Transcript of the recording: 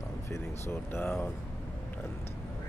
I'm feeling so down and.